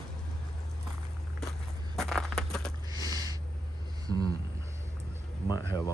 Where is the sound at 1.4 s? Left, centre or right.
Centre.